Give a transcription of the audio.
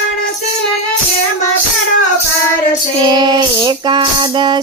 ગણશે ને એમાં બેડો પાર છે. એકાદશી.